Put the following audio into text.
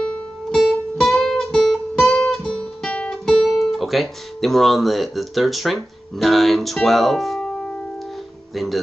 Okay, then we're on the third string, 9, 12, then to